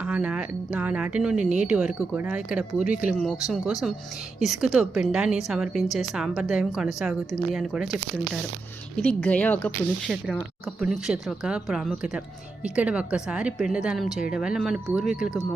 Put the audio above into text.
ఆనాటి నుండి నేటి వరకు కూడా ఇక్కడ పూర్వీకుల మోక్షం కోసం ఇసుకతో పిండాన్ని సమర్పించే సాంప్రదాయం కొనసాగుతుంది అని కూడా చెప్తుంటారు. ఇది గయా ఒక పుణ్యక్షేత్రం ఒక ప్రాముఖ్యత. ఇక్కడ ఒక్కసారి పిండదానం చేయడం వల్ల మన పూర్వీకులకు.